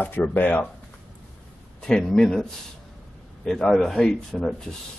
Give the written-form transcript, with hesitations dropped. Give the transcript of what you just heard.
After about 10 minutes, it overheats and it just